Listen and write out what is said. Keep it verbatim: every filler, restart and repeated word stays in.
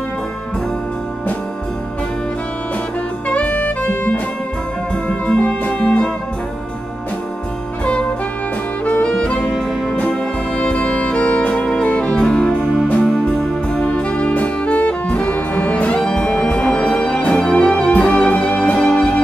(no speech)